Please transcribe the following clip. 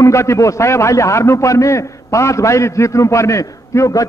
गति भयो? 100 भाइले हार्नु पर्ने, 5 भाइले जित्नु पर्ने, त्यो गति।